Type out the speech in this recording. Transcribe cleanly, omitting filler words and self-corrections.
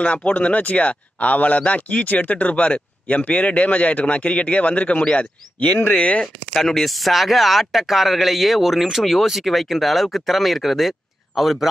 நான் போட்டிருந்தேன்னு வச்சுக்க, அவ்வளோதான் கீச்சு எடுத்துட்டு இருப்பாரு, என் பேரே டேமேஜ் ஆகிட்டு இருக்கும், நான் கிரிக்கெட்டுக்கே வந்திருக்க முடியாது என்று தன்னுடைய சக ஆட்டக்காரர்களையே ஒரு நிமிஷம் யோசிக்க வைக்கின்ற அளவுக்கு திறமை இருக்கிறது. அவர்.